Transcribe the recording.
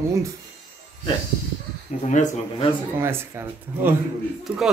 Mundo. É. Não começa, não começa? Começa, cara. Tu.